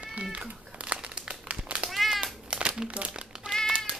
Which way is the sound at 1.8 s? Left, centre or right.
Centre.